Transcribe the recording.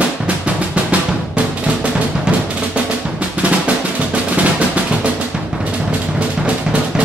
(no speech)